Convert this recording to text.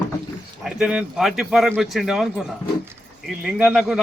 అయితే నేను పార్టీ పరంగా వచ్చిండేమో అనుకున్నా. ఈ లింగన్నకు.